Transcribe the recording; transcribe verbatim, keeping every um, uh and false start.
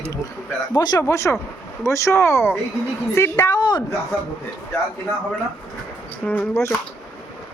বসো বসো বসো, সিট ডাউন। আসার পথে আর কেনা হবে না। হুম, বসো।